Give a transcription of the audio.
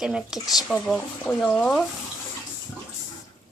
몇 개 집어 먹고요.